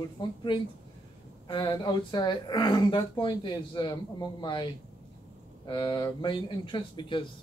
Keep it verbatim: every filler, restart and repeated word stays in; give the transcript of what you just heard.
Footprint. And I would say that point is um, among my uh, main interests, because